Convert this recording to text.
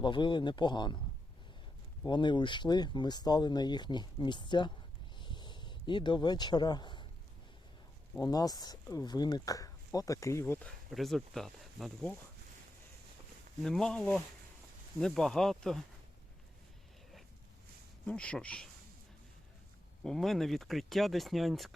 Ловили непогано. Вони уйшли, ми стали на їхні місця. І до вечора у нас виник отакий от результат на двох. Немало, небагато. Ну що ж, у мене відкриття деснянське.